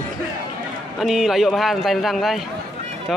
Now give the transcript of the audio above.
Ani la ïoh bha tai dang tai. To.